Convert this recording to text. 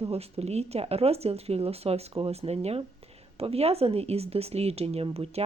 Століття розділ філософського знання, пов'язаний із дослідженням буття.